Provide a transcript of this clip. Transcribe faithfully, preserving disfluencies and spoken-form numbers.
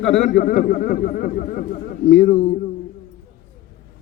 అడగండి, చెప్తారు మీరు.